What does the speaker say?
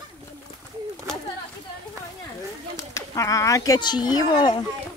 Ah, qué chivo.